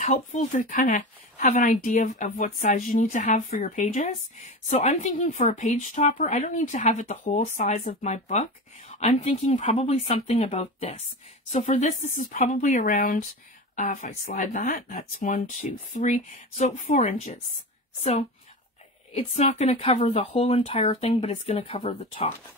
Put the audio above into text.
Helpful to kind of have an idea of what size you need to have for your pages. So I'm thinking for a page topper, I don't need to have it the whole size of my book. I'm thinking probably something about this. So for this, this is probably around, if I slide that, that's 1, 2, 3, so 4 inches. So it's not going to cover the whole entire thing, but it's going to cover the top.